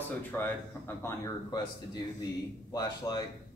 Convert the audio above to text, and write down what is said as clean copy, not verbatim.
Also tried, upon your request, to do the flashlight.